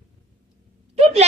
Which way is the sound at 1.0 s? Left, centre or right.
Right.